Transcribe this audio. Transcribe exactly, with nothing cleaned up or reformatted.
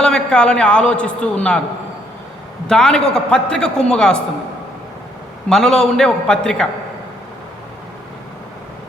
ఎక్కాలని ఆలోచిస్తూ ఉన్నారు. దానికి ఒక పత్రిక కొమ్ము కాస్తుంది. మనలో ఉండే ఒక పత్రిక.